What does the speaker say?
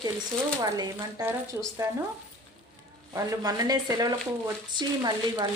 తెలుసు, వాళ్ళు ఏమంటారో చూస్తాను. వాళ్ళు మొన్ననే సెలవులకు వచ్చి మళ్ళీ వాళ్ళు.